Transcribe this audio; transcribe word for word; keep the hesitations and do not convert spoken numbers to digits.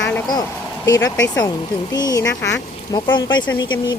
แล้วก็ตีรถไปส่งถึงที่นะคะ หมอกรงไปรษณีย์จะมี